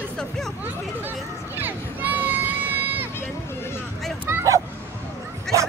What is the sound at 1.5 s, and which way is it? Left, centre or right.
Run, right.